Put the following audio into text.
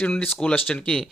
నుండి స్కూల్ అసిస్టెంట్కి.